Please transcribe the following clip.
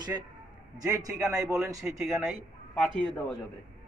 যেই ঠিকানায় বলেন সেই ঠিকানায় পাঠিয়ে দেওয়া যাবে।